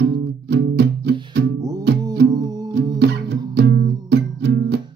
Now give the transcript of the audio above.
Ooh.